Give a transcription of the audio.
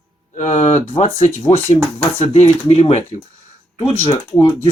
28-29 мм. Тут же у